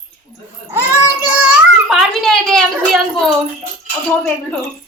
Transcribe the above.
তুই পারবি না, দে আমি ধুয়ে আনবো। ও ধোবে এগুলো।